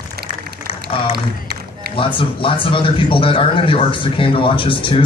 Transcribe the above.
Lots of other people that aren't in the orchestra came to watch us too.